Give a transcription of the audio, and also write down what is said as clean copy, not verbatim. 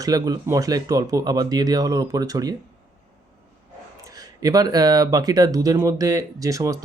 মশলা একটু অল্প আবার দিয়ে দেওয়া হলো ওপরে ছড়িয়ে। এবার বাকিটা দুধের মধ্যে যে সমস্ত।